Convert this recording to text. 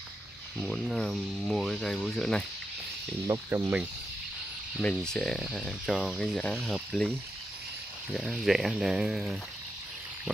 Muốn mua cái cây vú sữa này inbox cho mình sẽ cho cái giá hợp lý, giá rẻ để.